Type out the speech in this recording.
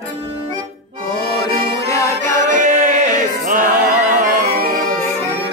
Por una cabeza.